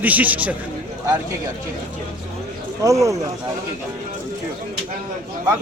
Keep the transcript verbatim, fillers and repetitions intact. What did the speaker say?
Dişi çıkacak. Erkek erkek. Allah Allah. Erkek. Ötüyor. Bak.